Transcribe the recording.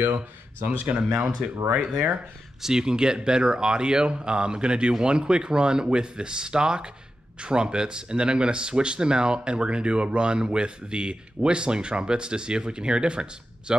So I'm just gonna mount it right there so you can get better audio. I'm gonna do one quick run with the stock trumpets, and then I'm gonna switch them out and we're gonna do a run with the whistling trumpets to see if we can hear a difference. So.